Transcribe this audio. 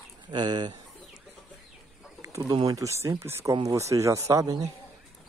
É tudo muito simples, como vocês já sabem, né?